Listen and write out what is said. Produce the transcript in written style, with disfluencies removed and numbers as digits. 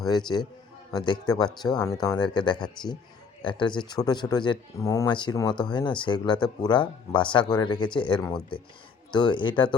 হয়েছে, দেখতে পাচ্ছ, আমি তোমাদেরকে দেখাচ্ছি। একটা যে ছোট ছোট যে মৌমাছির মতো হয় না, সেগুলাতে পুরা বাসা করে রেখেছে এর মধ্যে। তো এটা তো।